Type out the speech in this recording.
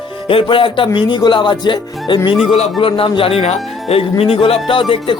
এরপরে একটা মিনি গোলাপ আছে, এই মিনি গোলাপগুলোর নাম জানি না, এই মিনি গোলাপটাও দেখতে।